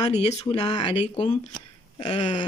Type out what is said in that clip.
ليسهل عليكم.